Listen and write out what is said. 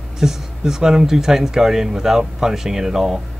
Just let him do Titan's Guardian without punishing it at all.